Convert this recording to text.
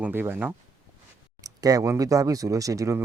ဝင်ပေးပါနော်ကဲဝင်ပြီးသွားပြီဆိုလို့ရှိရင်ဒီလို။